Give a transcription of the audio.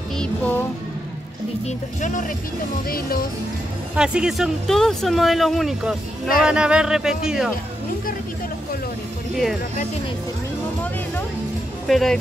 Tipo, distinto. Yo no repito modelos. Así que todos son modelos únicos, no van a haber repetido. Nunca repito los colores. Por ejemplo, acá tenés el mismo modelo, pero